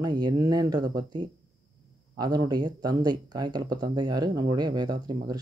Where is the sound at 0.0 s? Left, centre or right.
Centre.